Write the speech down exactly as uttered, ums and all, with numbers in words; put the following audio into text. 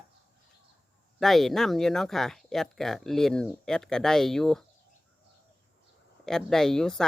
ได้นำอยู่เนาะค่ะ แอดก็เล่นแอดก็ได้อยู่ แอดได้อยู่